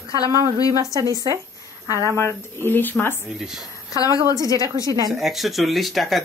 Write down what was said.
খালাম্মা রুই মাছটা নিছে আর আমার ইলিশ মাছ। ইলিশ। খালাম্মাকে বলছি যেটা খুশি নেন। 140 টাকা।